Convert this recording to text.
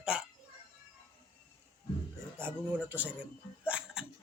Pero tago muna to sa ref.